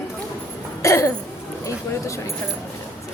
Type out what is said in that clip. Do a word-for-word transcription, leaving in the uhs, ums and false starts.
এই করে তো শরীর খারাপ হয়ে যাচ্ছে।